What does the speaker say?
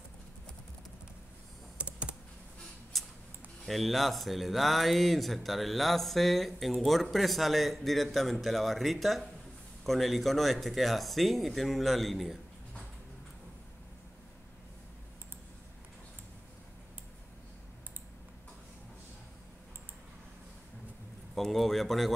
Enlace, le dais, insertar enlace. En WordPress sale directamente la barrita con el icono este que es así y tiene una línea. Voy a poner